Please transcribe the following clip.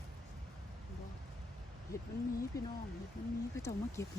บ่ เห็ดมันมีพี่น้อง เห็ดมันมี เขาเจ้ามาเก็บ